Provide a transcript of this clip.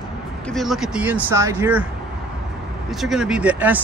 Give you a look at the inside here. These are going to be the